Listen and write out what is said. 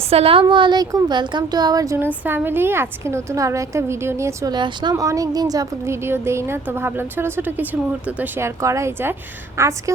আসসালামু আলাইকুম, welcome to our Junun's family. আজকে নতুন আরও একটা ভিডিও নিয়ে চলে আসলাম। অনেক দিন যাবত ভিডিও দেই না, তো ভাবলাম ছোট ছোট কিছু মুহূর্ত তো শেয়ার করাই যায়। আজকে।